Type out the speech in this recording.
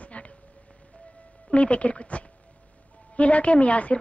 నాడు మీ దగ్గరికి వచ్చి ఇలాగే మీ ఆశీర్వాదం.